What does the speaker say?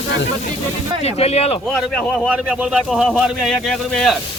થેલી હાલો. 100 રૂપિયા, 100, 100 રૂપિયા બોલ ભાઈ, 100, 100 રૂપિયા, એક, 1 રૂપિયા એક.